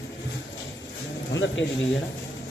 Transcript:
15 KG బియ్యనా?